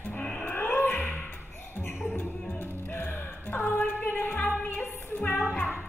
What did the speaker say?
Oh, I'm gonna have me a swell act.